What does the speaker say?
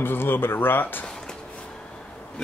There's a little bit of rot.